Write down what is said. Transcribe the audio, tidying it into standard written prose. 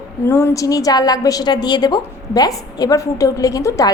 নুন চিনি যা লাগবে সেটা দিয়ে দেবো। ব্যাস, এবার ফুটে উঠলে কিন্তু ডাল।